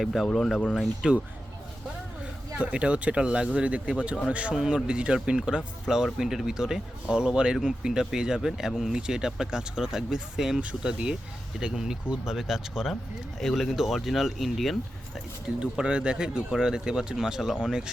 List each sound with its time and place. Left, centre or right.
0.0 s speech: centre
2.6 s speech: centre
15.6 s speech: centre